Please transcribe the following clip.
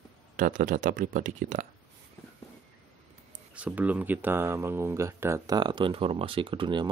data-data pribadi kita. Sebelum kita mengunggah data atau informasi ke dunia